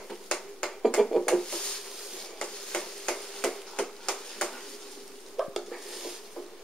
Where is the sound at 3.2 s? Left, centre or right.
Centre.